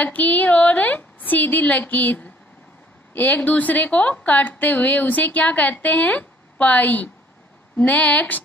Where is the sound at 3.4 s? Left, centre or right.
Left.